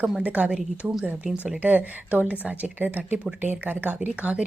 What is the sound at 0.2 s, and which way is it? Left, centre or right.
A woman's voice, right.